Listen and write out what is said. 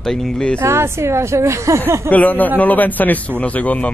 In inglese. Ah sì, ma cioè, Quello no, non lo pensa nessuno, secondo me.